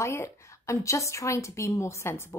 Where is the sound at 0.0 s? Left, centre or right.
Left.